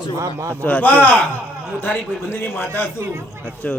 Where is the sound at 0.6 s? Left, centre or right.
Left.